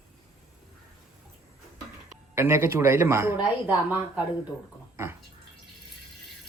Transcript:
എണ്ണയൊക്കെ ചൂടായില്ലേ? ചൂടായി. ഇതാമ്മ കടുകിട്ട് കൊടുക്കണം. ആ.